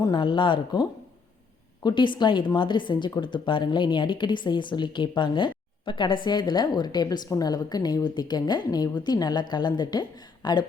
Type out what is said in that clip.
நல்லாயிருக்கும். குட்டீஸ்க்கெலாம் இது மாதிரி செஞ்சு கொடுத்து பாருங்களேன், இனி அடிக்கடி செய்ய சொல்லி கேட்பாங்க. இப்போ கடைசியாக இதில் 1 டேபிள் ஸ்பூன் அளவுக்கு நெய் ஊற்றிக்கங்க. நெய் ஊற்றி நல்லா கலந்துட்டு அடுப்பு